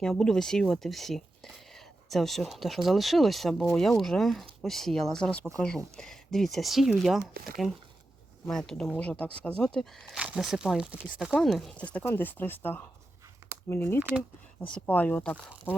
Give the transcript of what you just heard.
Я буду висіювати всі. Це все те, що залишилося, бо я вже посіяла. Зараз покажу. Дивіться, сію я таким методом, можна так сказати. Насипаю в такі стакани. Це стакан десь 300 мл. Насипаю отак.